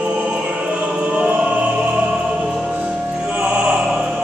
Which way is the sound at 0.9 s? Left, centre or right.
Right.